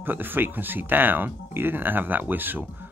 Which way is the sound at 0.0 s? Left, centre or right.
Right.